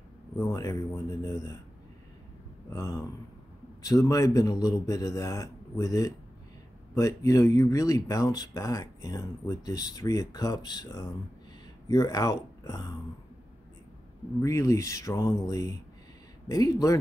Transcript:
We want everyone to know that. So there might have been a little bit of that with it. But, you know, you really bounce back, and with this Three of Cups, you're out really strongly. Maybe you learned